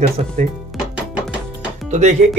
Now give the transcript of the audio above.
कर सकते। तो देखिए।